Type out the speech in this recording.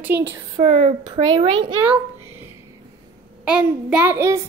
Hunting for prey right now, and that is